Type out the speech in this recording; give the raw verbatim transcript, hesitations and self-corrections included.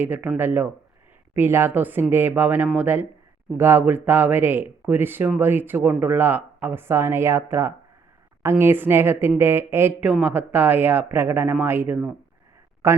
ചെയ്തിട്ടുണ്ടല്ലോ. പീലാത്തോസിന്റെ ഭവനം മുതൽ ഗാഗുൽത്താ വരെ കുരിശും വഹിച്ചുകൊണ്ടുള്ള അവസാന യാത്ര അങ്ങേ സ്നേഹത്തിന്റെ ഏറ്റവും മഹത്തായ പ്രകടനമായിരുന്നു.